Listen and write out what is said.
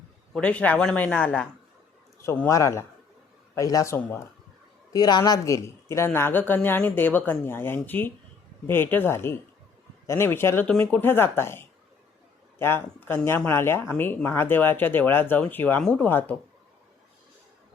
पुढे श्रावण महिना आला, सोमवार आला, पहिला सोमवार. ती रानात गेली. तिला नागकन्या आणि देवकन्या यांची भेट झाली. त्याने विचारलं, तुम्ही कुठे जाताय? त्या कन्या म्हणाल्या, आम्ही महादेवाच्या देवळात जाऊन शिवामूठ वाहतो.